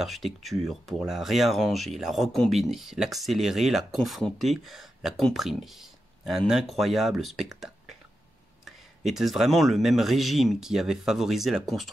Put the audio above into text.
L'architecture pour la réarranger, la recombiner, l'accélérer, la confronter, la comprimer. Un incroyable spectacle. Était-ce vraiment le même régime qui avait favorisé la construction?